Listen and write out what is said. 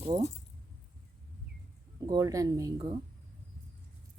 Golden mango.